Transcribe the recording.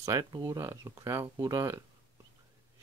Seitenruder, also Querruder.